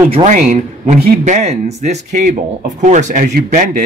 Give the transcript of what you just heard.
Drain, when he bends this cable, of course, as you bend it,